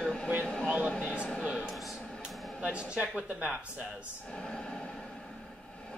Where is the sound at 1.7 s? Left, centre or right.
Centre.